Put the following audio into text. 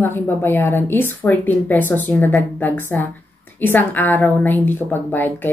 Aking babayaran is 14 pesos yung nadagdag sa isang araw na hindi ko pagbayad. Kaya